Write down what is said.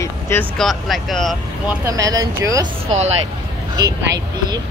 Just got like a watermelon juice for like $8.90.